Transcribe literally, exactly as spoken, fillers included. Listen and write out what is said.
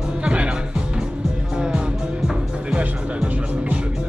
Kamera. Weź tutaj.